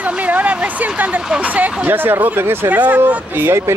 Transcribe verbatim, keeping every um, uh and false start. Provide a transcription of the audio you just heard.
Mira, ahora recién están del consejo. Ya se ha roto en ese lado y hay